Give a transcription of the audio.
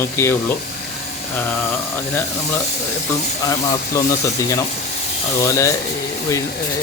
നോക്കിയേ ഉള്ളൂ. അതിന് നമ്മൾ എപ്പോഴും മാസത്തിലൊന്ന് ശ്രദ്ധിക്കണം. അതുപോലെ ഈ.